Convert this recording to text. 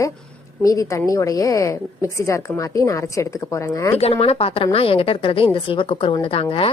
மீதி தண்ணியோடைய மிக்சி ஜாருக்கு மாற்றி நான் அரைச்சி எடுத்துக்க போறேங்க. கனமான பாத்திரம்னா என்கிட்ட இருக்கிறது இந்த சில்வர் குக்கர் ஒன்று தாங்க.